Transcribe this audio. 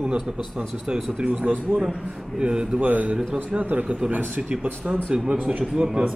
У нас на подстанции ставятся три узла сбора, два ретранслятора, которые с сети подстанции в МЭП 104.